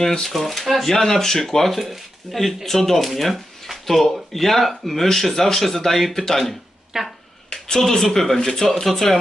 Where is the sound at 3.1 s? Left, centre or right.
Centre.